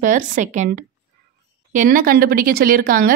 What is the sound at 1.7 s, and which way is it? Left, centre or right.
Speech, right.